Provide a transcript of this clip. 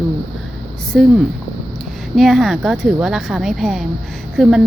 ซึ่ง เนี่ยค่ะก็ถือว่าราคาไม่แพง คือมัน